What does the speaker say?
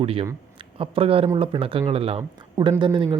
കൂടിയും അപ്രകാരമുള്ള പിണക്കങ്ങളെല്ലാം ഉടൻ തന്നെ നിങ്ങൾ.